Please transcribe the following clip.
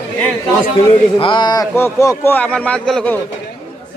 হ্যাঁ, কো কো কো আমার মাছ গেল কো।